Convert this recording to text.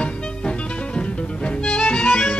(no speech)